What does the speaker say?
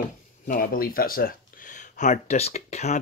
No, I believe that's a hard disk card.